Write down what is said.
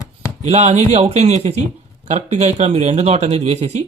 ఇలా అనేది అవుట్లైన్ వేసేసి కరెక్ట్గా ఇక్కడ మీరు ఎండ్ not అనేది వేసేసి.